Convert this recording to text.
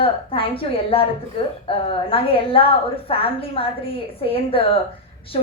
Thank you எல்லாத்துக்கு. நாங்கள் எல்லா ஒரு ஃபேமிலி மாதிரி சேர்ந்து.